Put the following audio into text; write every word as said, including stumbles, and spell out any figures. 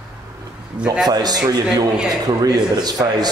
Not phase three of your yeah, career, but it's phase